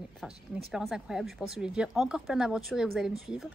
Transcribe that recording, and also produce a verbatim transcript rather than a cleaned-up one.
Enfin, une expérience incroyable. Je pense que je vais vivre encore plein d'aventures et vous allez me suivre.